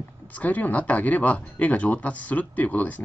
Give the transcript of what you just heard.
使えるようになってあげれば、絵が上達するっていうことですね。